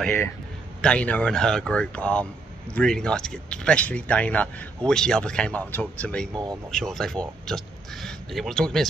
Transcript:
Here, Dana and her group, really nice to get, especially Dana. I wish the others came up and talked to me more. I'm not sure if they thought just they didn't want to talk to me.